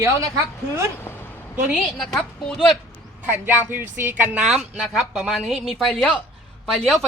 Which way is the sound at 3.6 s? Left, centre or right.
Right.